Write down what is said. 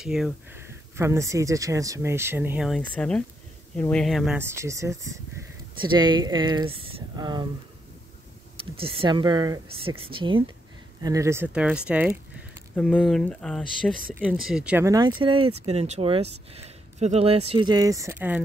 To you from the Seeds of Transformation Healing Center in Wareham, Massachusetts. Today is December 16th, and it is a Thursday. The moon shifts into Gemini today. It's been in Taurus for the last few days, and